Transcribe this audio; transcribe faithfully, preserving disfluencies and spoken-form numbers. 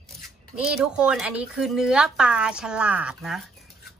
นี่ทุกคนอันนี้คือเนื้อปลาฉลาดนะ